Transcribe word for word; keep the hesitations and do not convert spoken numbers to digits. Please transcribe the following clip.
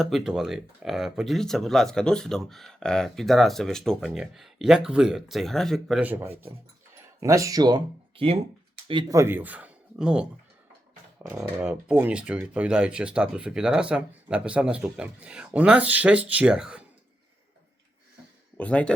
Запитували, е, поділіться, будь ласка, досвідом, е, підараси ви штопані, як ви цей графік переживаєте? На що Кім відповів? Ну, е, повністю відповідаючи статусу підараса, написав наступне. У нас шість черг. Узнаєте?